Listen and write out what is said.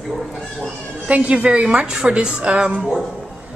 Thank you very much for this.